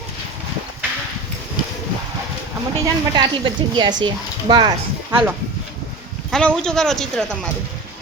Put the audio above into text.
આ મટી જાય ને બટા, આટલી બધી જગ્યા છે. બસ, હાલો હાલો, ઊંચું કરો ચિત્ર તમારું.